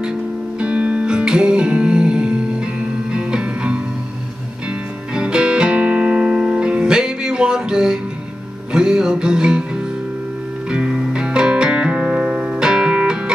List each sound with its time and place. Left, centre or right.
0.6 s music: centre
5.1 s music: centre